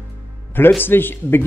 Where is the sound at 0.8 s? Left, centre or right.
Left.